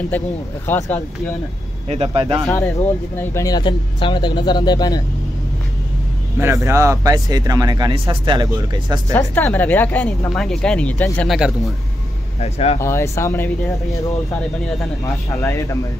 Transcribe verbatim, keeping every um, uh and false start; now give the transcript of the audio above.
तक खास खास ये है ना। ये तो पैदान। सारे रोल जितने भी बनी रहते सामने तक नजर आंदे पे। मेरा भरा पैसे इतना मने का नहीं, सस्ते वाले गोल के सस्ते। सस्ता है मेरा भरा, कहीं नहीं इतना महंगे कहीं नहीं है, टेंशन ना कर दूंगा। अच्छा। हाँ, ये सामने भी देखा ये रोल सारे बनी रहते हैं। माशाअल्लाह ये तो।